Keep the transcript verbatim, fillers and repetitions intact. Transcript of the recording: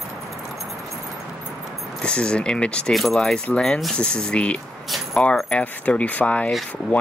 This is an image stabilized lens. This is the R F thirty-five one.